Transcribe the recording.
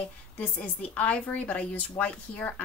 This is the ivory, but I used white here.